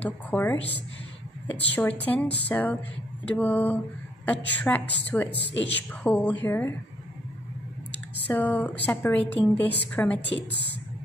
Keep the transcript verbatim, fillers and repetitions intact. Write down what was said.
Kinetochores. It's shortened, so it will attract towards each pole here, so separating these chromatids.